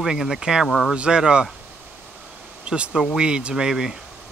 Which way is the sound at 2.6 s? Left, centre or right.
Right.